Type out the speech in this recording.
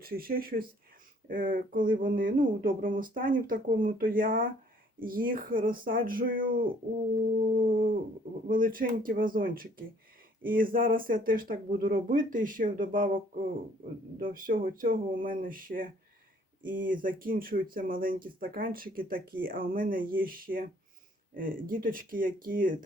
Чи ще щось, коли вони, ну, у доброму стані в такому, то я їх розсаджую у величенькі вазончики. І зараз я теж так буду робити. І ще вдобавок до всього цього у мене ще і закінчуються маленькі стаканчики такі, а у мене є ще діточки, які